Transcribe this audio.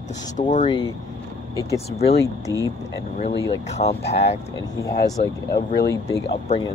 The story, it gets really deep and really like compact, and he has like a really big upbringing.